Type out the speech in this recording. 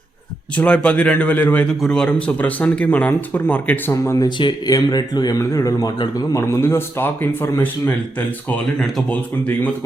July 10, 2025 గురువారం. So ప్రస్తుతానికి మన అనంతపూర్ మార్కెట్ సంబంధించి ఏం రేట్లు ఏమనేది వీడియోలో మాట్లాడుకుందాం. మనం ముందుగా స్టాక్ ఇన్ఫర్మేషన్ మేము తెలుసుకోవాలి. నేటితో పోల్చుకుని దిగుమతి.